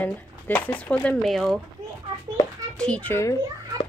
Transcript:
And this is for the male teacher.